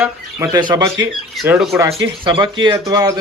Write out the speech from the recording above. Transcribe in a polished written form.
ಮತ್ತೆ ಸಬಕ್ಕಿ ಎರಡು ಕೂಡ ಹಾಕಿ. ಸಬಕ್ಕಿ ಅಥವಾ.